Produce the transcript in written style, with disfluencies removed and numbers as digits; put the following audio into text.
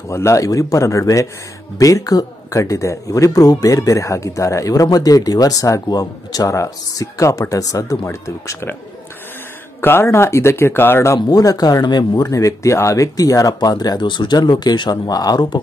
ಅಲ್ಲ, ಇವರಿಬ್ಬರ ನಡುವೆ ಬೇರ್ಕ ಕಂಡಿದೆ. ಇವರಿಬ್ಬರು ಬೇರೆ ಬೇರೆ ಆಗಿದ್ದಾರೆ. ಇವರ ಮಧ್ಯೆ ಡಿವೋರ್ಸ್ ಆಗುವ ವಿಚಾರ ಸಿಕ್ಕಾಪಟ್ಟೆ ಸದ್ದು ಮಾಡಿತ್ತು ವೀಕ್ಷಕರೇ. ಇದಕ್ಕೆ ಕಾರಣ, ಮೂಲ ಕಾರಣವೇ ಮೂರನೇ ವ್ಯಕ್ತಿ. ಆ ವ್ಯಕ್ತಿ ಯಾರಪ್ಪ ಅಂದ್ರೆ ಅದು ಸೃಜನ್ ಲೋಕೇಶ್ ಅನ್ನುವ ಆರೋಪ.